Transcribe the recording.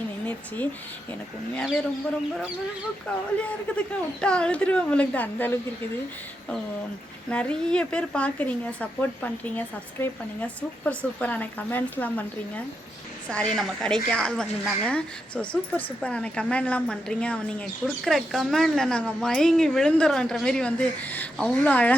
நின்றுச்சு. எனக்கு உண்மையாகவே ரொம்ப ரொம்ப ரொம்ப ரொம்ப கவலையாக இருக்குதுங்க. விட்டா அழுதுருவேன் உங்களுக்கு, அந்த அளவுக்கு இருக்குது. நிறைய பேர் பார்க்குறீங்க, சப்போர்ட் பண்ணுறீங்க, சப்ஸ்கிரைப் பண்ணுங்க, சூப்பர் சூப்பரான கமெண்ட்ஸ்லாம் பண்ணுறீங்க. சாரி, நம்ம கடைக்கு ஆள் வந்திருந்தாங்க. ஸோ சூப்பர் சூப்பரான கமெண்ட்லாம் பண்ணுறீங்க. நீங்கள் கொடுக்குற கமெண்டில் நாங்கள் மயங்கி விழுந்துடுறோன்ற மாரி வந்து அவ்வளோ அழகாக.